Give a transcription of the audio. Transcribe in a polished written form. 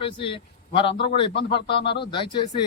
చెప్పేసి వారందరూ కూడా ఇబ్బంది పడతా ఉన్నారు. దయచేసి.